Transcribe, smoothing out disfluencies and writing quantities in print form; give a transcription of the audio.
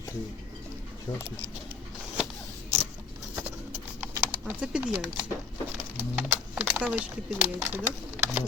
Чашечки. А це під яйця. Ну, Підставочки під яйця, да? Да.